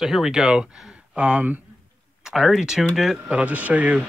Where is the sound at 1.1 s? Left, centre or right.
Right.